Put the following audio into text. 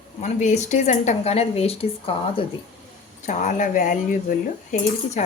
మనం వేస్టేజ్ అంటాం కానీ అది వేస్టేజ్ కాదు, అది చాలా వాల్యుబుల్ హెయిర్కి. చాలా.